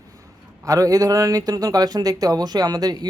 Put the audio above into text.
আরও এই ধরনের নিত্য নতুন কালেকশন দেখতে অবশ্যই আমাদের।